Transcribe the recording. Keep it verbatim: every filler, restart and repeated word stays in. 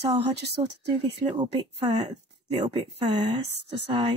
So I just sort of do this little bit first, little bit first, as I.